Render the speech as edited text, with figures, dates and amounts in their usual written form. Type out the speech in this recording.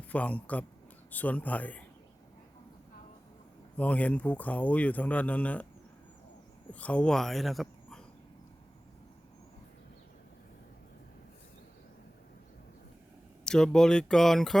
ฝั่งกับสวนไผ่ มองเห็นภูเขาอยู่ทางด้านนั้นนะ เขาหวายนะครับ จะบริการข้